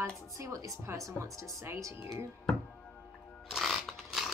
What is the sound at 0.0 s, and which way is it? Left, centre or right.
Speech, right.